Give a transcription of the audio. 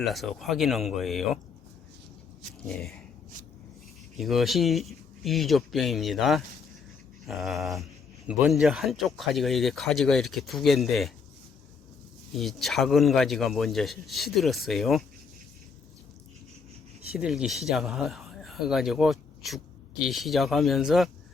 잘라서 확인한 거예요. 예. 이것이 유조병입니다. 먼저 한쪽 가지가, 이게 가지가 이렇게 두 개인데 이 작은 가지가 먼저 시들었어요. 시들기 시작해가지고 죽기 시작하면서.